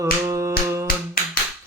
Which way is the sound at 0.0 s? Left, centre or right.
Right.